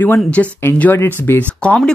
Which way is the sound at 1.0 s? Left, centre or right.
Left.